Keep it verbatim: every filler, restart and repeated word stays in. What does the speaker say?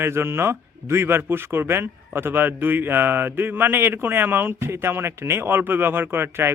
জন্য দুইবার পুশ করবেন অথবা দুই দুই মানে এর কোনো অ্যামাউন্ট তেমন একটা নেই, অল্প ব্যবহার করার ট্রাই।